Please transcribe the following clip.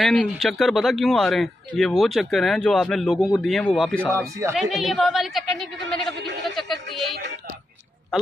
इन चक्कर पता क्यों आ रहे हैं? ये वो चक्कर हैं जो आपने लोगों को दिए हैं, वो वापस आ रहे हैं। नहीं, ये वो वाले चक्कर नहीं, क्योंकि मैंने कभी किसी को चक्कर दिए ही नहीं।